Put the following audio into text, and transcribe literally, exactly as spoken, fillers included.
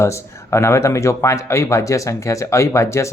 દસ. અને હવે તમે જો પાંચ અવિભાજ્ય સંખ્યા છે, અવિભાજ્ય.